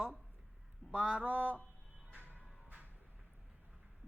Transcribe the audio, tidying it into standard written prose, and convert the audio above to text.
12।